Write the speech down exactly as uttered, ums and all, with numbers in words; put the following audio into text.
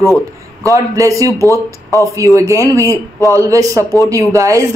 Growth. God bless you both of you again. We always support you guys.